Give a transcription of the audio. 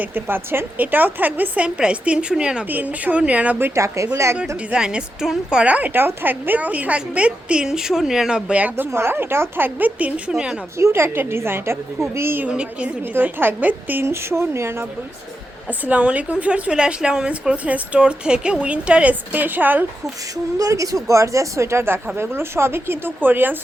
দেখতে পাচ্ছেন, এটাও থাকবে সেম প্রাইস 399, 399 টাকা। এগুলো একদম ডিজাইন স্টোন করা, এটাও থাকবে 399, একদম করা, এটাও থাকবে 399। কিউট একটা ডিজাইন, এটা খুবই ইউনিক কিন্তু ভিতরে থাকবে 399। আসসালামু আলাইকুম স্যার, চলে আসলাম women's clothing store থেকে। উইন্টার স্পেশাল খুব সুন্দর কিছু গর্জাস সোয়েটার দেখাবে। এগুলো সবই কিন্তু কোরিয়ান।